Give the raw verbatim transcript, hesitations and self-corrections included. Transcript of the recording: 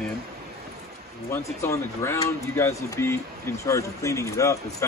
In. Once it's on the ground, you guys will be in charge of cleaning it up as fast.